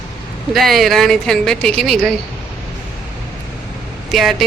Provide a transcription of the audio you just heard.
જાય રાણી થઈને બેઠી કે નહીં ગઈ ત્યાં.